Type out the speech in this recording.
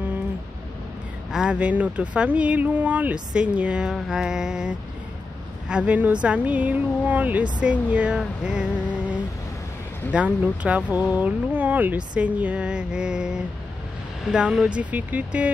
Avec notre famille, louons le Seigneur. Avec nos amis, louons le Seigneur. Dans nos travaux, louons le Seigneur. Dans nos difficultés,